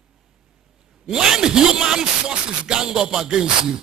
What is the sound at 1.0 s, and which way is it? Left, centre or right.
Speech, centre.